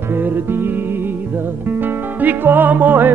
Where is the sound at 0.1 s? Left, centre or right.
Right.